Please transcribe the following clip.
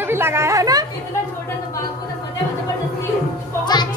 भी लगाया है ना, इतना छोटा सा बाबू तो पता है जबरदस्ती।